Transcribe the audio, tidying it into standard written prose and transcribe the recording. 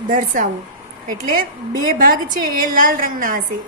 દર્શાવો. એટલે બે ભાગ છે એ લાલ રંગના હશે.